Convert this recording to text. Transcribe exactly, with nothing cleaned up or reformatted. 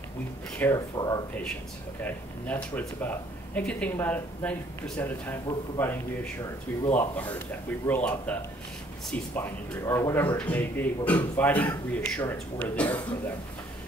We care for our patients, okay? And that's what it's about. And if you think about it, ninety percent of the time, we're providing reassurance. We rule out the heart attack. We rule out the C-spine injury or whatever it may be. We're providing reassurance. We're there for them.